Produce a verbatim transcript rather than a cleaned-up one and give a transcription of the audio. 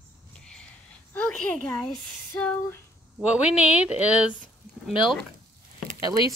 Okay, guys, so What we need is milk, at least.